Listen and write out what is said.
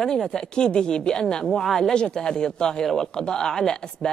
إلى تأكيده بأن معالجة هذه الظاهرة والقضاء على أسباب.